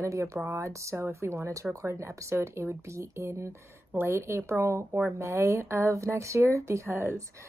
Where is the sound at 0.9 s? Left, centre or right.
Right.